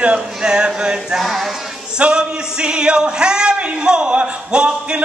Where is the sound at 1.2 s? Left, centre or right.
Centre; by 5.0 s right.